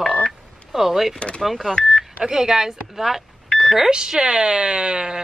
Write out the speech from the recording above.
Oh, late for a phone call. Okay guys, that Christian.